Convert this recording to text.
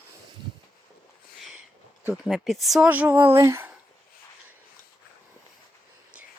Тут ми підсажували.